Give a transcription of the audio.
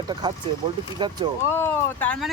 একটা খাচ্ছে, বল্টু কি খাচ্ছ? ও, তার মানে।